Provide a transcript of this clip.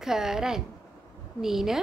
Karan. 你呢？